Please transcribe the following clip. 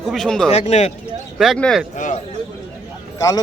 খুবই সুন্দর। Pregnant. Pregnant. কালো।